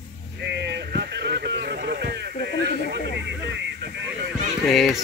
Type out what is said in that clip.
Es.